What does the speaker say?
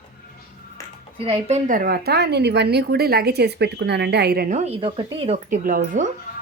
ఇది అయిపోయిన తర్వాత నేను ఇవన్నీ కూడా ఇలాగే చేసి పెట్టుకున్నానండి ఐరన్. ఇదొకటి, ఇదొకటి బ్లౌజు.